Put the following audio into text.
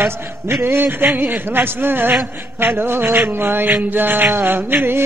Müritten ihlaslı hal olmayınca.